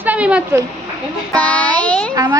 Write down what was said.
আসলাম এইমাত্রই। আমার।